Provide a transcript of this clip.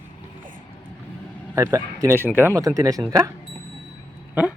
అయిపోయా, తినేసింది కదా, మొత్తం తినేసింది కా.